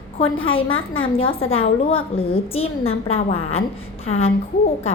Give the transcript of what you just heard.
คนไทยมักนำยอดสะเดาลวกหรือจิ้มน้ำปลาหวาน ทานคู่กับ